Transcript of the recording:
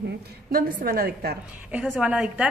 ¿Dónde se van a dictar? Estas se van a dictar.